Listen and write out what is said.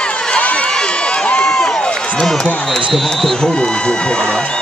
Number 5, Devontae Holders will pick it up.